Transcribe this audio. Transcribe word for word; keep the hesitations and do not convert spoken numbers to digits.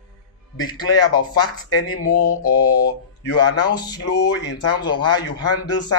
be clear about facts anymore, or you are now slow in terms of how you handle.